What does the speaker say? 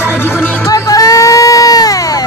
Kore!